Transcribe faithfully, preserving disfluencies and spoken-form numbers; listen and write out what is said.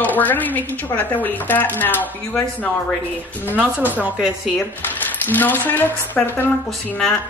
We're gonna be making chocolate abuelita. Now, you guys know already. No se los tengo que decir. No soy la experta en la cocina.